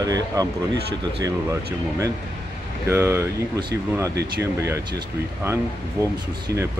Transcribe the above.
Am promis cetățenilor la acel moment că inclusiv luna decembrie acestui an vom susține.